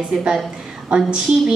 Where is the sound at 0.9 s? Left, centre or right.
Right.